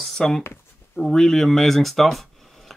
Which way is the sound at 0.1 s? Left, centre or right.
Centre.